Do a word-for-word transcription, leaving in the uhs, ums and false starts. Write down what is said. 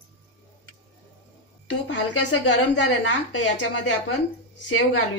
तूप हलकंसं गरम झालं ना तर याच्यामध्ये आपण शेव घालूया.